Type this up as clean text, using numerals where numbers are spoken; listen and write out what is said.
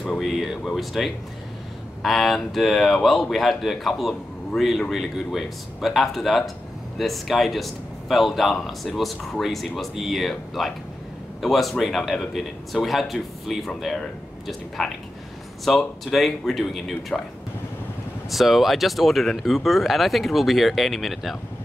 Where we stay. And well, we had a couple of really, really good waves. But after that, the sky just fell down on us. It was crazy. It was the worst rain I've ever been in. So we had to flee from there just in panic. So today we're doing a new try. So I just ordered an Uber and I think it will be here any minute now.